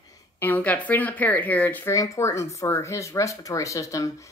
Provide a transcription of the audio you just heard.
And we've got Freedom the Parrot here. It's very important for his respiratory system.